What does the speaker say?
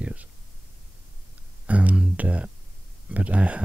And but I.